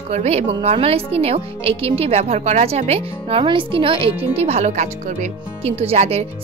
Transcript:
করবে এবং নর্মাল স্কিনেও এই ক্রিমটি ব্যবহার করা যাবে। নর্মাল স্কিনেও এই ক্রিমটি ভালো কাজ করবে, কিন্তু যাদের